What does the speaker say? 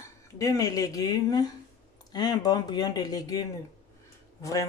De mes légumes, un bon bouillon de légumes, vraiment.